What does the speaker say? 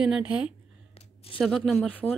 Unit है सबक number 4।